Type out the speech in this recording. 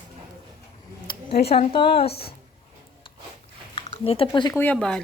Tay Santos. Dito po si Kuya Bal.